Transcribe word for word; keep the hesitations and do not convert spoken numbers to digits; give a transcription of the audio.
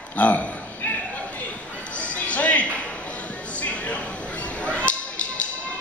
All right. C.